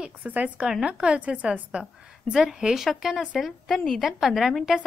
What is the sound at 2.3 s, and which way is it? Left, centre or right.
A woman's voice, centre.